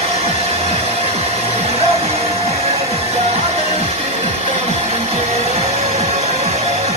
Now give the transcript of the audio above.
(no speech)